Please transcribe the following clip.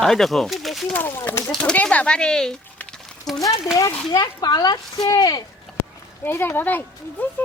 এই দেখো। বেশি বড় মাছ। ওরে বাবা রে। সোনা দেখ দেখ পালাচ্ছে। এই দেখ দাদা।